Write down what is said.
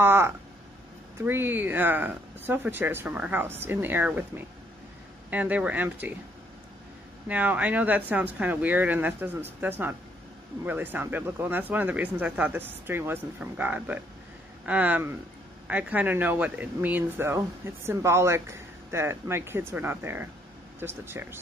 Three sofa chairs from our house in the air with me, and they were empty. Now, I know that sounds kind of weird, and that's not really sound biblical, and that's one of the reasons I thought this dream wasn't from God, but I kind of know what it means, though. It's symbolic that my kids were not there, just the chairs.